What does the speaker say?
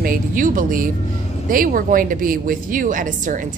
Made you believe they were going to be with you at a certain